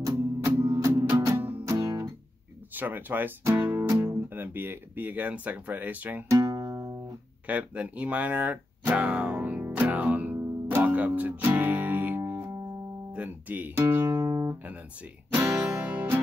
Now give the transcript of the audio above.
Strum it twice, and then B, B again, second fret A string. Okay, then E minor, down, down, walk up to G, then D, and then C.